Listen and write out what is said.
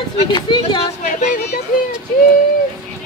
We can see ya. Okay, look up here. Cheese.